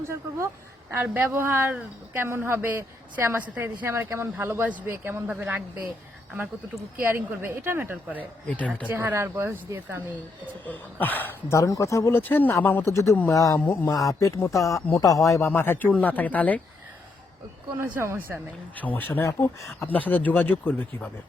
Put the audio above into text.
সংসার করব, তার ব্যবহার কেমন হবে, সে আমার সাথে, সে আমার কেমন ভালোবাসবে, কেমন ভাবে রাখবে, আমার কতটুকু কেয়ারিং করবে, এটা ম্যাটার করে। আর এটা matter করে। চেহারা আর বয়স দিয়ে তো আমি কিছু করবো না। দারুণ কথা বলেছেন। আমার মতো যদি পেট মোটা মোটা হয় বা মাথায় চুল না থাকে তাহলে? কোনো সমস্যা নেই। সমস্যা নয়। আপু, আপনার সাথে যোগাযোগ করবে কিভাবে?